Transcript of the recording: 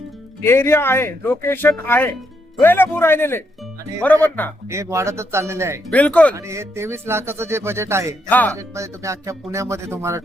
Area आहे, location आहे, develop होऊ राहिलेले. आणि बरोबर ना? हे वाढतच चाललेले आहे. बिलकुल. आणि हे 23 लाखाचं जे बजेट आहे, त्या बजेटमध्ये तुम्ही अख्ख्या पुण्यामध्ये तुम्हाला.